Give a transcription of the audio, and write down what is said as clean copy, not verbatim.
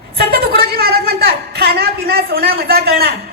संत तुकडोजी महाराज म्हणतात, खाना पिना सोना मजा करना.